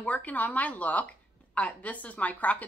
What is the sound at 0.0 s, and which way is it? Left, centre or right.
A woman's voice, left.